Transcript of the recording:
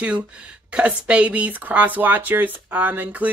Two cuss babies, cross watchers, I'm included.